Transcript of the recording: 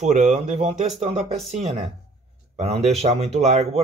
Furando e vão testando a pecinha, né? Para não deixar muito largo o buraco.